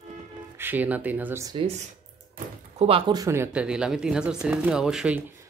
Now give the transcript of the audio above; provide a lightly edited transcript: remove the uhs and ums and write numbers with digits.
Siena 3000 series খুব আকর্ষণীয় একটা রিল। আমি 3000 সিরিজ নিয়ে অবশ্যই